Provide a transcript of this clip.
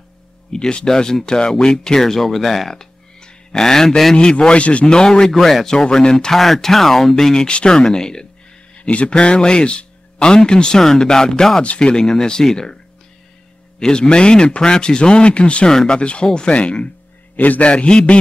He just doesn't weep tears over that. And then he voices no regrets over an entire town being exterminated. He's apparently is unconcerned about God's feeling in this either. His main and perhaps his only concern about this whole thing is that he be